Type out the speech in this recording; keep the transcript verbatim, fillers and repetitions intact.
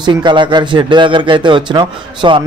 Singh కళాకారు shed దగ్గరికి అయితే వచ్చినాం. సో.